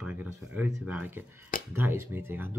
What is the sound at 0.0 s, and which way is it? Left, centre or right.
Speech, centre.